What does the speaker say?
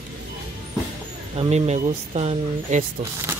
A mí me gustan estos.